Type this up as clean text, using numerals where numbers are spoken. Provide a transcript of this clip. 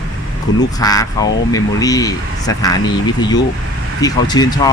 คุณลูกค้าเขา memory สถานีวิทยุที่เขาชื่นชอบ